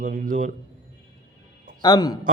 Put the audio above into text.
মিম জবর আম।